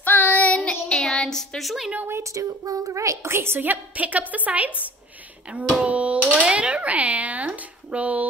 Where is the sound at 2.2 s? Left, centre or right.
Right.